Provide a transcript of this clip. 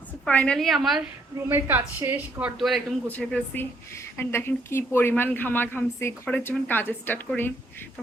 Finally আমার রুমের কাজ শেষ, ঘর দুয়ার একদম গুছিয়ে ফেলছি। অ্যান্ড দেখেন কি পরিমাণ ঘামা ঘামছি। ঘরের যখন কাজ স্টার্ট করি।